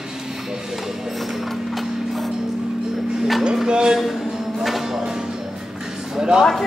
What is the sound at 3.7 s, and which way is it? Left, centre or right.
Speech, right.